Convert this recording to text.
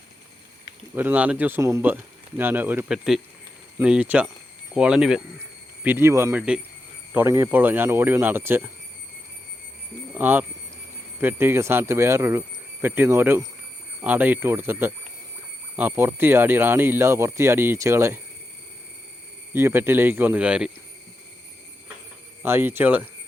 ഒരു 4-5 ദിവസം മുമ്പ് ഞാൻ ഒരു പെട്ടി ഈച്ച കോളനി പിരിഞ്ഞു പോകാൻ വേണ്ടി തുടങ്ങിയപ്പോൾ ഞാൻ ഓടി വന്ന് അടച്ച് ആ പെട്ടിക്ക് സ്ഥാനത്ത് വേറൊരു പെട്ടിയിൽ നിന്ന് ഒരു അടയിട്ട് കൊടുത്തിട്ട് ആ പുറത്ത് ചാടി, റാണി ഇല്ലാതെ പുറത്ത് ചാടി ഈച്ചകളെ ഈ പെട്ടിയിലേക്ക് വന്ന് കയറി. ആ ഈച്ചകൾ.